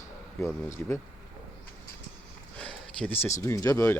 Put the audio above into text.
Gördüğünüz gibi. Kedi sesi duyunca böyle.